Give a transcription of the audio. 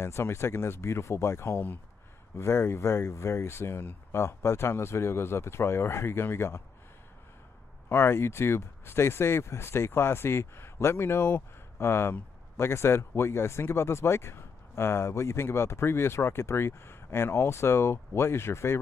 And somebody's taking this beautiful bike home very, very, very soon. Well, by the time this video goes up, it's probably already going to be gone. All right, YouTube, stay safe, stay classy. Let me know, like I said, what you guys think about this bike, what you think about the previous Rocket 3, and also what is your favorite.